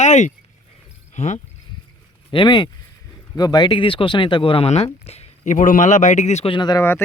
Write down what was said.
ఏమి ఇగో బయటికి తీసుకొస్తున్న ఇంత ఘోరం అన్న. ఇప్పుడు మళ్ళీ బయటికి తీసుకొచ్చిన తర్వాత.